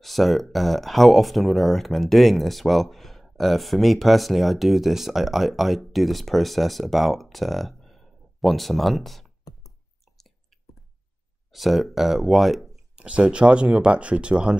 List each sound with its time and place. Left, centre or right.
0.0 s speech: centre
11.5 s speech: centre
12.9 s speech: centre